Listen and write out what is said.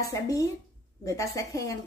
Sẽ biết, người ta sẽ khen.